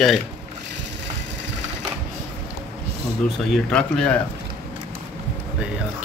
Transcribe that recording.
है और दूसरा ये ट्रक ले आया। अरे यार।